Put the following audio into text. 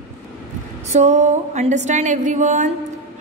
So understand everyone?